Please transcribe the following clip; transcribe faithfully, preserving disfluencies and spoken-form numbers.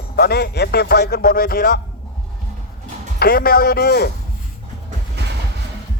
ตอนนี้เห็นทีมไฟขึ้นบนเวทีแล้ว ทีม แอล อี ดี.